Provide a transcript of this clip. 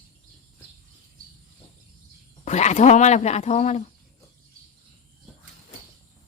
ผู้อาทองมาแล้วผู้อาทองมาแล้ว